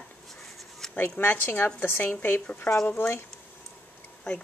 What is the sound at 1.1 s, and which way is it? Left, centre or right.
Speech, left.